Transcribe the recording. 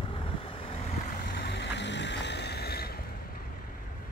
(no speech)